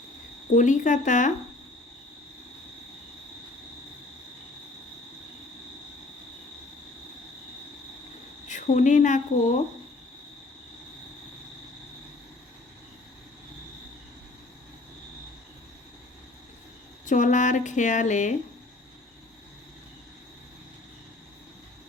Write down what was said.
কলিকাতা শোনে না কো চলার খেয়ালে।